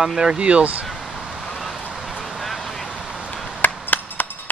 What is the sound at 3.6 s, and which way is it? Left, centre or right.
Chop, left.